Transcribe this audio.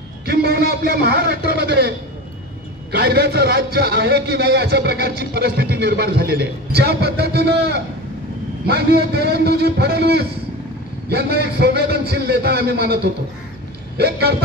किंबहुना आपल्या महाराष्ट्रामध्ये कायद्याचं राज्य आहे की नाही अशा प्रकारची परिस्थिती निर्माण झालेली आहे. ज्या पद्धतीनं माननीय देवेंद्रजी फडणवीस यांना एक संवेदनशील नेता आम्ही मानत होतो, एक करता.